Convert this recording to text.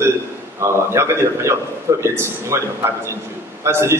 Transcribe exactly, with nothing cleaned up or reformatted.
是呃，你要跟你的朋友特别挤，因为你们拍不进去。但实际。